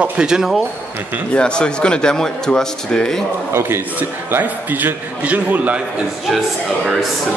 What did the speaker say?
Pigeonhole. Yeah, so he's going to demo it to us today. Okay, so Pigeonhole Live is just a very